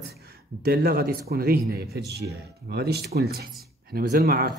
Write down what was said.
الدالة غادي تكون غير هنايا في هاد الجهة هادي، ما غاديش تكون لتحت، حنا مازال ما عارفين.